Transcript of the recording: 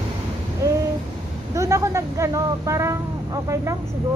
Eh, doon ako nag, ano, parang okay lang siguro.